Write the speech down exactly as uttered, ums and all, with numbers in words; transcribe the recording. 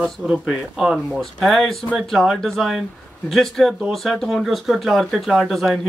रुपए ऑलमोस्ट है। इसमें चार डिजाइन, जिसके दो सेट होंगे उसको चार के चार डिजाइन ही।